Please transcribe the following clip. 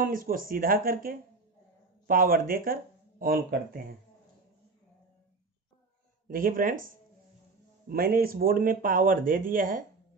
हम इसको सीधा करके पावर देकर ऑन करते हैं। देखिए फ्रेंड्स, मैंने इस बोर्ड में पावर दे दिया है।